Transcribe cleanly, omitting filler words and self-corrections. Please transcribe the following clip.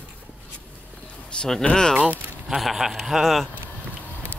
So now, ha ha ha ha.